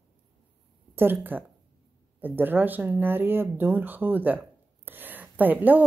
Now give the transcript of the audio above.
تركب الدراجة النارية بدون خوذة. طيب لو.